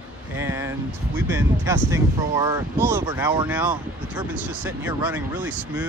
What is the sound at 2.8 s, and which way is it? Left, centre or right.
Speech, centre.